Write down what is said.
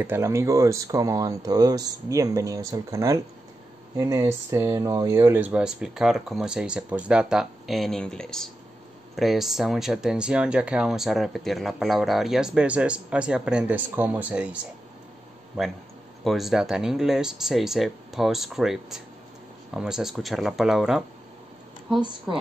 ¿Qué tal, amigos? ¿Cómo van todos? Bienvenidos al canal. En este nuevo video les voy a explicar cómo se dice postdata en inglés. Presta mucha atención, ya que vamos a repetir la palabra varias veces, así aprendes cómo se dice. Bueno, postdata en inglés se dice postscript. Vamos a escuchar la palabra. Postscript.